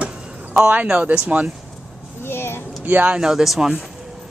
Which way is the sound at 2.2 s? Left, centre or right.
Left.